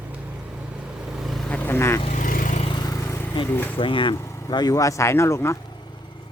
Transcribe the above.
พัฒนา ให้ดูสวยงาม เราอยู่อาศัยเนาะลูกเนาะ